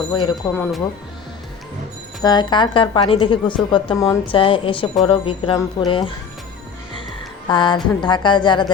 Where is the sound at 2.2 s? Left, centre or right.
Centre.